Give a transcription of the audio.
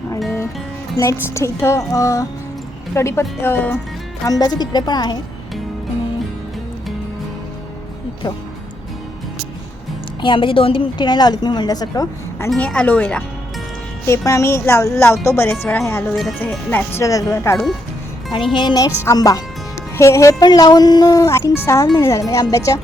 आणि नेक्स्ट इथं आंब्याचं तिकडे पण आहे. आणि इथं हे आंब्याची दोन तीन ठिकाणी लावलीत मी म्हणल्यासारखं. आणि हे ॲलोवेरा, हे पण आम्ही लावतो बरेच वेळा, हे ॲलोवेराचं, हे natural aloe vera काढून. आणि हे नेक्स्ट आंबा, हे पण लावून I think 6 महिने झाले, म्हणजे आंब्याच्या.